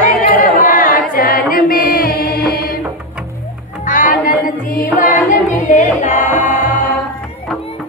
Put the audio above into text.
वचन में आनंद जीवन मिलेला।